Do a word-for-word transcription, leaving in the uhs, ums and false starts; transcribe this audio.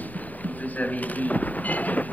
Vous avez dit.